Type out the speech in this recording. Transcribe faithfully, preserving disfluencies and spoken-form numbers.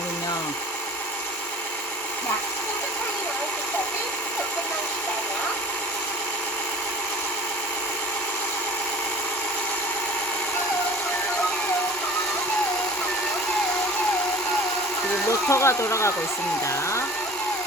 군요. 솜사탕이 나올 때까지 조금만 기다려. 지금 모터가 돌아가고 있습니다.